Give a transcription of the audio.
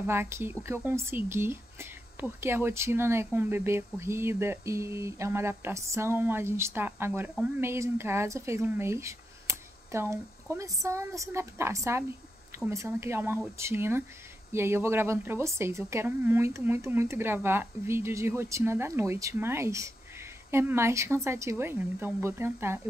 Gravar aqui o que eu consegui, porque a rotina, né, com o bebê é corrida e é uma adaptação. A gente tá agora há um mês em casa, fez um mês. Então, começando a se adaptar, sabe? Começando a criar uma rotina. E aí eu vou gravando pra vocês. Eu quero muito, muito, muito gravar vídeo de rotina da noite, mas é mais cansativo ainda. Então, vou tentar.